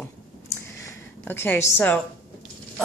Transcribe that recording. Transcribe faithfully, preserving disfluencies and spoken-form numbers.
Okay, so.